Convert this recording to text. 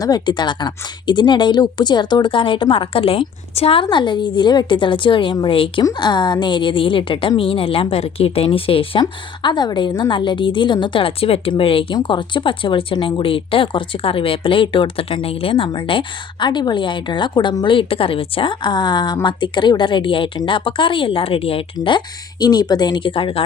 വെട്ടിത്തിളക്കണം. ഇതിനിടയിൽ ഉപ്പ് ചേർത്ത് കൊടുക്കാനായിട്ട് മറക്കല്ലേ. ചാറ് നല്ല രീതിയിൽ വെട്ടിത്തിളച്ച് കഴിയുമ്പോഴേക്കും നേരിയ തീയിലിട്ടിട്ട് മീനെല്ലാം പെറുക്കിയിട്ടതിന് ശേഷം അതവിടെ ഇരുന്ന് നല്ല രീതിയിലൊന്ന് തിളച്ച് വറ്റുമ്പോഴേക്കും കുറച്ച് പച്ച വെളിച്ചെണ്ണയും കൂടി ഇട്ട് കുറച്ച് കറിവേപ്പില ഇട്ട് കൊടുത്തിട്ടുണ്ടെങ്കിൽ നമ്മളുടെ അടിപൊളിയായിട്ടുള്ള കുടംപുളി ഇട്ട് കറി വെച്ച മത്തിക്കറി ഇവിടെ റെഡി ആയിട്ടുണ്ട്. അപ്പോൾ കറിയെല്ലാം റെഡി ആയിട്ടുണ്ട്. ഇനിയിപ്പോൾ എനിക്ക് കഴുകാൻ.